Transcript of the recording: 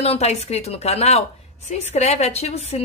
Não tá inscrito no canal? Se inscreve, ativa o sininho.